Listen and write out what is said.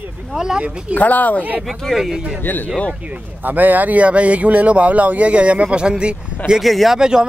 9 लाख खड़ा है भाई। ये बिकी हुई है, ये ले लो। अबे यार ये, अबे ये क्यों ले लो, बावला हो गया क्या? ये हमें पसंद थी ये क्या यहाँ पे जो हमें।